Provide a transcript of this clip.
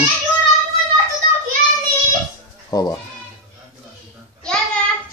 Egy óra múlva tudok jönni! Hova? Jövök!